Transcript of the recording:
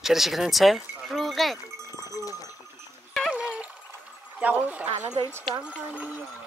چرا شکرن چه؟ روغن. الان داری چیکار می‌کنی؟